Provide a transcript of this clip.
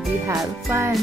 We have fun.